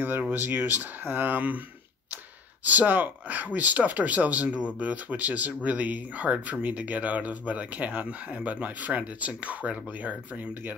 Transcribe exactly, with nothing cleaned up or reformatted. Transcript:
That was used. Um, so we stuffed ourselves into a booth, which is really hard for me to get out of, but I can. And but my friend, it's incredibly hard for him to get